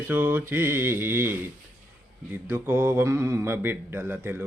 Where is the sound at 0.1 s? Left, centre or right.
Right.